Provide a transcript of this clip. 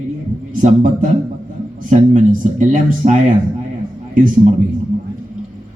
സമ്പത്ത്, സന്മനസ് എല്ലാം സായാണ്. ഇത് സമർപ്പിക്കണം.